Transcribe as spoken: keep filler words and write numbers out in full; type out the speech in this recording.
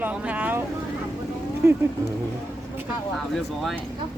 รองเท้า เอาเรียบร้อย